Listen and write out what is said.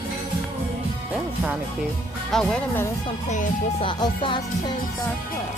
That was kind of cute. Oh, wait a minute. Some pants. What size? Oh, size 10, size 12.